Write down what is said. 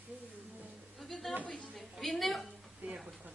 Ну, він необичний. Він не.